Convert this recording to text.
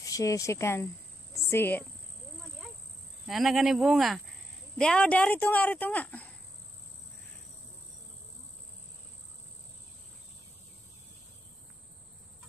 She can see it. Nana gani bunga. Di dari tunga, dari tunga.